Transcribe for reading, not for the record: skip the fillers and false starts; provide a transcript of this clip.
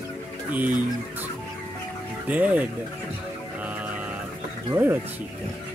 8 dead broiler chicken.